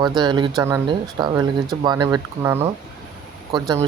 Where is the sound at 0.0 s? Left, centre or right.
Centre.